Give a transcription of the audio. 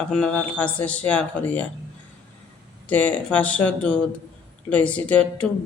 আপনার কাছে শেয়ার করিয়া। তে 500 দুধ লইছি, তো একটু।